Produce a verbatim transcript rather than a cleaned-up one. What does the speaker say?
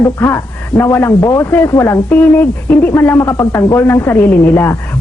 Dukha na walang boses, walang tinig, hindi man lang makapagtanggol ng sarili nila.